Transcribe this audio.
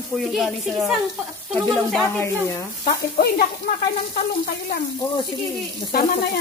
Po yung galing sa Sige, Sang, tulungan mo si Ate kabilang bahay Flo. niya. Uy, hindi ako kumakain ng talong. Kayo lang. Oo, sige. Tama na yan.